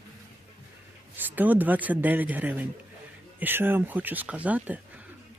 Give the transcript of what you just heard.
129 гривень. І що я вам хочу сказати?